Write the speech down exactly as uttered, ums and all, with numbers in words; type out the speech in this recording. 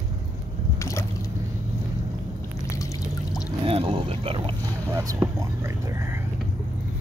And a little bit better one. That's what we want right there.